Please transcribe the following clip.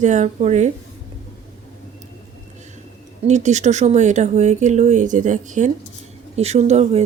দেওয়ার পরে নির্দিষ্ট সময় এটা হয়ে গেল। এই যে দেখেন কি সুন্দর হয়ে।